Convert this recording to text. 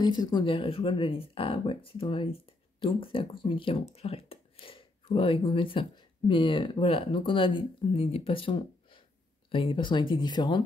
Un effet secondaire, je regarde la liste. Ah ouais, c'est dans la liste. Donc c'est à cause du médicament, j'arrête. Faut voir avec mon médecin. Mais voilà, donc on est des patients avec des personnalités différentes.